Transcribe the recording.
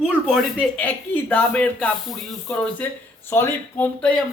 ফুল বডিতে একই দামের কাপড় ইউজ করা হয়েছে, সলিড ফোমটাই আমরা।